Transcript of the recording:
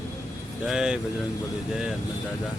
જય બજરંગબલી, જય હનુમાન દાદા.